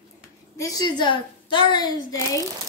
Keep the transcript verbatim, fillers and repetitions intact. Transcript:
This is a Thursday.